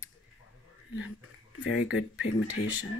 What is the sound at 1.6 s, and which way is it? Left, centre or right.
Speech, left.